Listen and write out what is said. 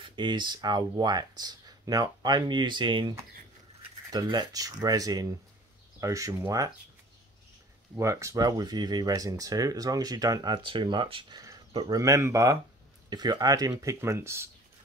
Is our white. Now I'm using the Letch Resin Ocean White. Works well with UV resin too, as long as you don't add too much. But remember, if you're adding pigments